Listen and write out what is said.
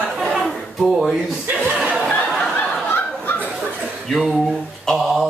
Boys. You are.